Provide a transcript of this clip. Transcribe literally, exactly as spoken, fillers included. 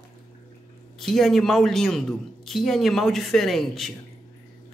Que animal lindo, que animal diferente.